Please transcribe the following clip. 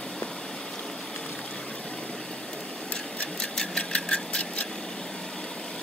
(no speech)